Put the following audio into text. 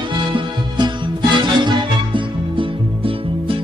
(no speech)